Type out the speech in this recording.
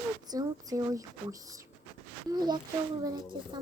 Це оцей ось гусь. Ну, як його вибрати сам.